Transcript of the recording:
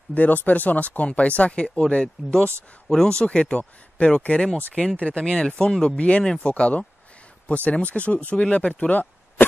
De dos personas con paisaje o de dos o de un sujeto, pero queremos que entre también el fondo bien enfocado, pues tenemos que subir la apertura.